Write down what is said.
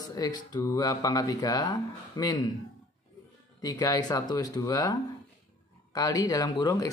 X2 pangkat 3 min 3x1 x2 kali dalam kurung.